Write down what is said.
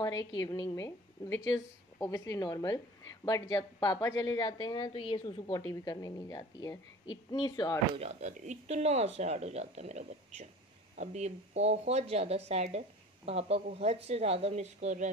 और एक इवनिंग में, which is obviously normal. But जब पापा चले जाते हैं तो ये सुसु पॉटी भी करने नहीं जाती है, इतनी सैड हो जाता है, इतना सैड हो जाता है मेरा बच्चा। अब ये बहुत ज़्यादा सैड है, पापा को हद से ज़्यादा मिस कर रहा है।